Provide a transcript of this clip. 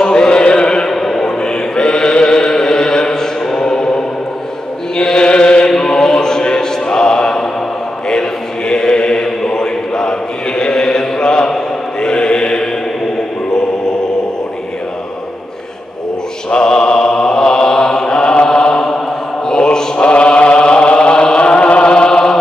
Del universo, llenos están el cielo y la tierra de tu gloria. Hosana, Hosana.